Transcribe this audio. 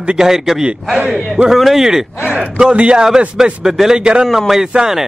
Cabdigahayr Gabye, wuxuuna yidhi: "Good iyo abees ba isbeddelay, garanna maysaane."